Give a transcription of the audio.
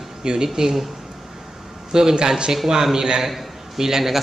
อยู่นิดนึง เพื่อเป็นการเช็คว่ามีแรงดันกระ